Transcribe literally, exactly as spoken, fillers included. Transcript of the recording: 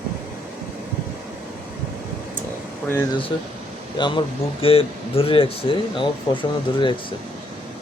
পড়ে যেতেছে, আমার বুকে ধরে রাখছে, আমার পশমে ধরে রাখছে।